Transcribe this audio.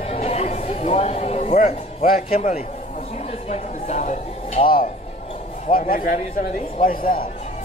Where Kimberly? She just went to the salad. Oh. What grab you some of these? What is that?